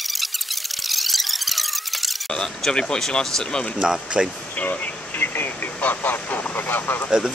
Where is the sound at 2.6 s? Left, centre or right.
Centre.